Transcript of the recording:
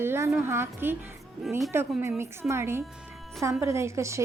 ಎಲ್ಲನೂ ಹಾಕಿ ನೀಟಾಗೊಮ್ಮೆ ಮಿಕ್ಸ್ ಮಾಡಿ. ಸಾಂಪ್ರದಾಯಿಕ.